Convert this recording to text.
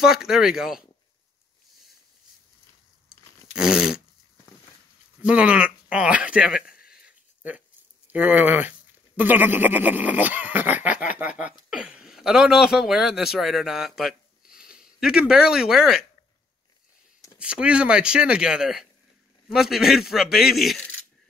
Fuck, there we go. No, no, no, no. Oh, damn it. Wait, wait, wait, wait. I don't know if I'm wearing this right or not, but you can barely wear it. Squeezing my chin together. It must be made for a baby.